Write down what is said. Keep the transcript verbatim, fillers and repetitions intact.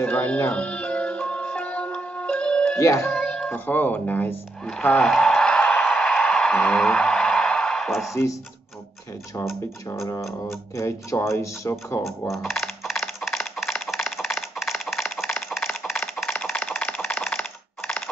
Right now. Yeah. Oh, nice. We pass. Okay. What's this? Okay, draw picture. Okay, joy circle. Wow.